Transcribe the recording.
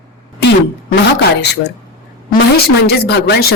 3. महाकालेश्वर. महेश म्हणजेच भगवान.